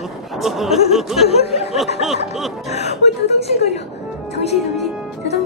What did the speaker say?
어, 더덩실거려. 정신, 정신.